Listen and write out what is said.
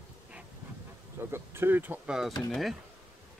So I've got two top bars in there.